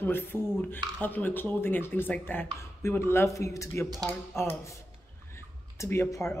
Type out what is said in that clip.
With food, help them with clothing and things like that. We would love for you to be a part of. To be a part.